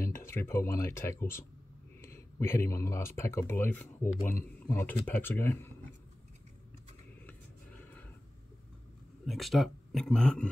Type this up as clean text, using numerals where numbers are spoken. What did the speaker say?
And 3.18 tackles. We had him on the last pack, I believe, or one or two packs ago. Next up, Nick Martin.